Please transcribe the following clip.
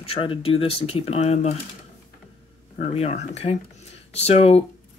Try to do this and keep an eye on the where we are, okay? So